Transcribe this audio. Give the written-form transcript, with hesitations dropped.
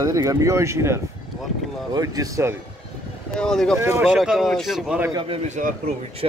Iga 120000. Tbarek Allah. Wa yeǧǧi ssadi. Iwa, ad ig Rebbi lbaraka. Iwa, lbaraka, ma ɣer provincia.